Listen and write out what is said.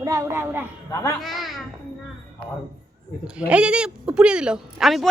এই যে পুড়িয়ে দিল। আমি।